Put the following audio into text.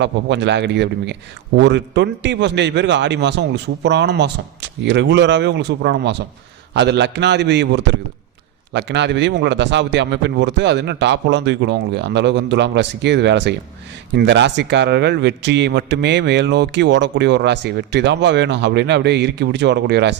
அப்பப்போ கொஞ்சம் லேக் அடிக்குது அப்படிம்பீங்க. ஒரு 20% பேருக்கு ஆடி மாதம் உங்களுக்கு சூப்பரான மாதம், ரெகுலராகவே உங்களுக்கு சூப்பரான மாதம். அது லக்னாதிபதியை பொறுத்து இருக்குது. லக்னாதிபதியும் உங்களோட தசாபதி அமைப்பின் பொறுத்து அது இன்னும் டாப்பெல்லாம் தூக்கிவிடும் உங்களுக்கு. அந்த அளவுக்கு வந்து துலாம் ராசிக்கு இது வேலை செய்யும். இந்த ராசிக்காரர்கள் வெற்றியை மட்டுமே மேல் நோக்கி ஓடக்கூடிய ஒரு ராசி. வெற்றி தான்ப்பா வேணும் அப்படின்னு அப்படியே இறுக்கி பிடிச்சி ஓடக்கூடிய ராசி.